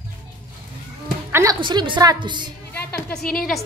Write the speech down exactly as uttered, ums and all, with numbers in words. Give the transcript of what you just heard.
Anakku seribu seratus. Datang ke sini.